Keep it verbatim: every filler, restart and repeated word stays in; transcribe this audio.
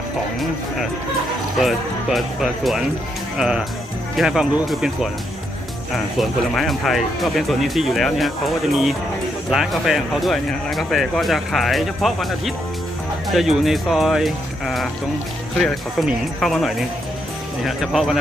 ของเอ่อ เปิดเปิดเปิดสวนเอ่อที่ให้ความรู้ก็คือเป็นสวน อ่าสวนผลไม้อัมไพก็เป็นสวนอินทรีย์อยู่แล้วเนี่ยเขาก็จะมี ร้านกาแฟของเขาด้วยเนี่ยร้านกาแฟก็จะขายเฉพาะวันอาทิตย์ จะอยู่ในซอยอ่าตรงเขาเรียกอะไรเขาสมิงเข้ามาหน่อยนึง นี่ฮะเฉพาะวัน